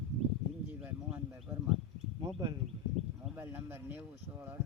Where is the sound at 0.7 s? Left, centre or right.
Right.